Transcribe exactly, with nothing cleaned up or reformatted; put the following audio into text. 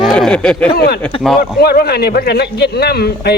งวด เนาะ งวดว่าหันนี่เพิ่นก็ยึดน้ำไอ้